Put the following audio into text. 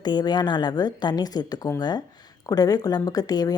தேவையான அளவு தண்ணி சேர்த்துக்கோங்க. கூடவே குழம்புக்கு தேவையான.